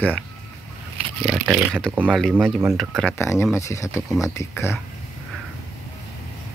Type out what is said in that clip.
Ya, ada yang 1,5, cuman kerataannya masih 1,3.